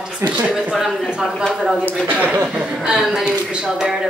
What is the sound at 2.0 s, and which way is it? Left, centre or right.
Speech, right.